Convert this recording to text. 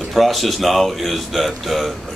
The process now is that